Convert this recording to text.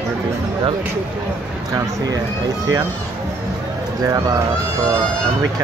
Maybe in there. You can see Asian. There are for America.